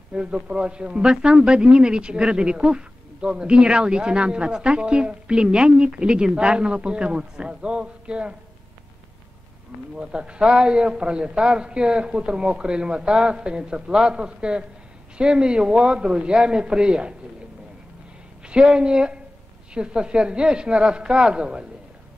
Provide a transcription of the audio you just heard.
Между прочим, Басан Бадминович Городовиков, генерал-лейтенант в отставке, племянник легендарного полководца. Азовске, вот Аксае, Пролетарске, хутор Мокрая Ильмата, станица Платовская, всеми его друзьями-приятелями. Все они чистосердечно рассказывали.